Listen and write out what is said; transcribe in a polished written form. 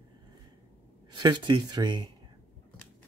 53.